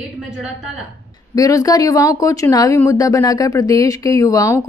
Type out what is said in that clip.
में जड़ा ताला। बेरोजगार युवाओं को चुनावी मुद्दा बनाकर प्रदेश के युवाओं को।